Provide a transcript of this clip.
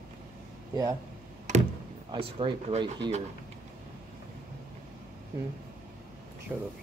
Yeah. I scraped right here. Shut up.